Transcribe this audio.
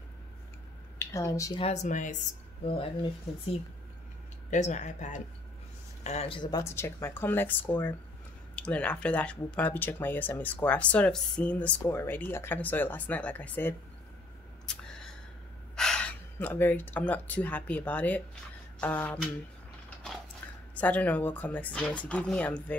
And she has my, well, I don't know if you can see, there's my iPad, and she's about to check my COMLEX score. And then after that, we'll probably check my USMLE score. I've sort of seen the score already. I kind of saw it last night, like I said. I'm not too happy about it. So I don't know what COMLEX is going to give me. I'm very